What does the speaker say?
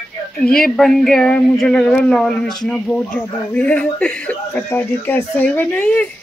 ये बन गया है, मुझे लग रहा है लाल मिर्च ना बहुत ज़्यादा हो गई है, पता नहीं कैसा ही बना ये।